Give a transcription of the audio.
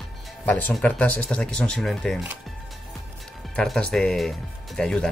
Vale, son cartas, estas de aquí son simplemente cartas de ayuda.